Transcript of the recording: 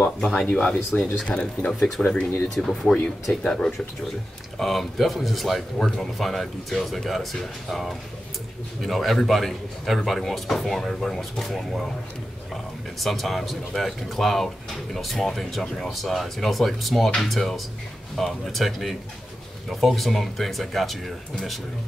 behind you, obviously, and just kind of, fix whatever you needed to before you take that road trip to Georgia? Definitely just like working on the finite details that got us here. Everybody wants to perform. Everybody wants to perform well. And sometimes, that can cloud, small things jumping off sides. It's like small details, your technique, focusing on the things that got you here initially.